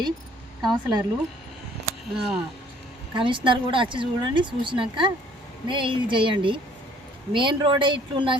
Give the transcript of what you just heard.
కౌన్సిలర్లు, కమిషనర్ కూడా వచ్చి చూడండి. చూసినాక ఇది చేయండి. మెయిన్ రోడే ఇట్లున్నా.